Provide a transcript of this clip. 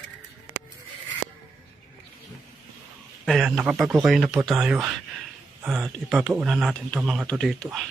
Ayan, nakapaghukay na po tayo. At ipapauna natin itong mga to dito.